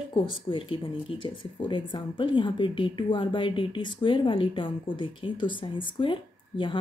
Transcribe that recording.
Cos square की बनेगी। जैसे फॉर एग्जांपल यहाँ पे d2r by dt square वाली टर्म को देखें तो साइन स्क्वायर, यहाँ।